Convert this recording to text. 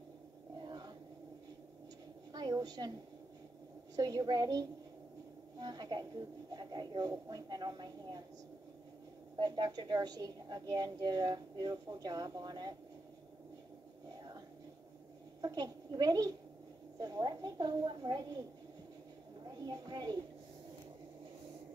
Yeah. Hi, Ocean. So you ready? I got goop. I got your ointment on my hands. But Dr. Darcy, again, did a beautiful job on it. Yeah. Okay, you ready? So let me go. I'm ready. I'm ready. I'm ready.